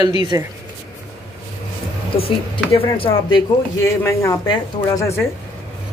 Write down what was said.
जल्दी से। तो फिर ठीक है फ्रेंड्स, आप देखो ये मैं यहाँ पे थोड़ा सा इसे।